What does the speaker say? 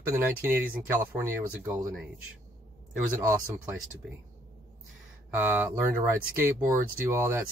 In the 1980s in California, it was a golden age. It was an awesome place to be. Learn to ride skateboards, do all that.